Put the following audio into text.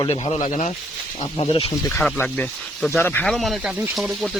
করলে ভালো লাগে না, আপনাদের শুনতে খারাপ লাগবে। তো যারা ভালো মানের কাটিং সংগ্রহ করতে